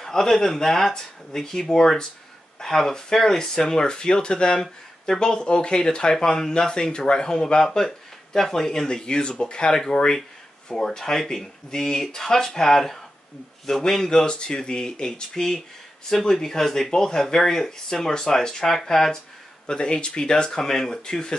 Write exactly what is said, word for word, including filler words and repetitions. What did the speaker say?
Other than that, the keyboards have a fairly similar feel to them. They're both okay to type on, nothing to write home about, but definitely in the usable category for typing. The touchpad, the win goes to the H P, simply because they both have very similar sized trackpads, but the H P does come in with two physical